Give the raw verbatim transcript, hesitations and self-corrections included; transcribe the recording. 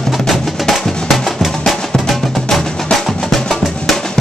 (no speech)